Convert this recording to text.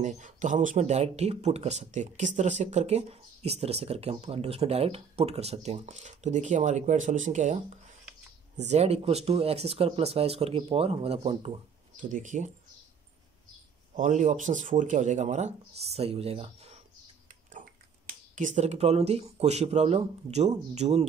है तो हम उसमें डायरेक्ट ही पुट कर सकते हैं। किस तरह से करके, इस तरह से करके हम उसमें डायरेक्ट पुट कर सकते हैं। तो देखिए हमारा रिक्वायर्ड सॉल्यूशन क्या आया, z equals to x square plus y square की पावर 1/2। तो देखिए ओनली ऑप्शन 4 क्या हो जाएगा हमारा, सही हो जाएगा। किस तरह की प्रॉब्लम थी, कोशी प्रॉब्लम, जो जून।